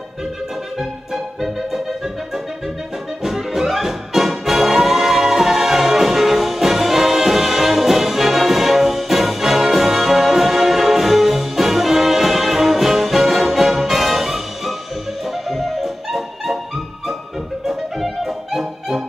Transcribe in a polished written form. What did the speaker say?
(no speech)